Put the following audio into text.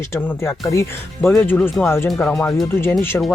સિસ્ટમનો ત્યાગ કરી ભવ્ય જુલુસનું આયોજન કરવામાં આવ્યું હતું, જેની શરૂઆત.